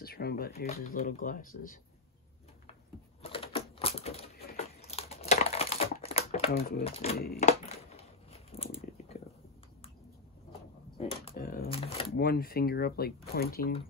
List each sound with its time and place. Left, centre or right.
0.0 s typewriter: left
0.6 s speech: left
3.2 s typewriter: centre
4.6 s typing: left
6.8 s speech: left
7.2 s a sound: left
11.2 s shuffling cards: left
12.2 s speech: left